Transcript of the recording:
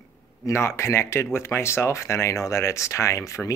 not connected with myself, then I know that it's time for me.